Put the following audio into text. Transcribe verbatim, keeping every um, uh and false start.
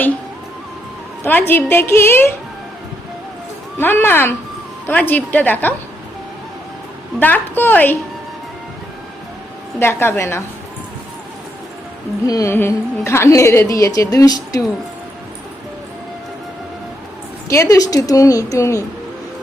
তোমার জিভ দেখি মাম্মাম, তোমার জিভটা দেখাও। দাঁত কই? দেখাবে না। হুম, গান নেড়ে দিয়েছে। দুষ্টু। কে দুষ্টু? তুমি, তুমি।